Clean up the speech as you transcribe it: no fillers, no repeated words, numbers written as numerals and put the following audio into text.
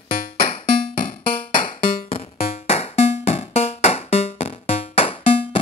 (no speech)